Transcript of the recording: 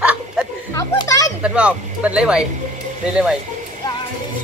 Không có tin. Tin không? Tin lấy mì. Đi lấy mì.